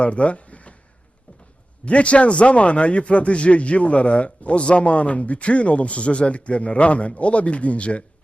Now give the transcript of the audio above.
Geçen zamana, yıpratıcı yıllara, o zamanın bütün olumsuz özelliklerine rağmen olabildiğince